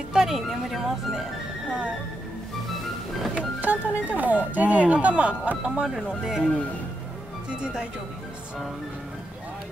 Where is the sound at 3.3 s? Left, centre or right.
Right.